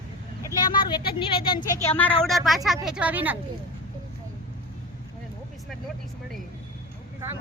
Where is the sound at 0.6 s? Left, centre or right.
Centre.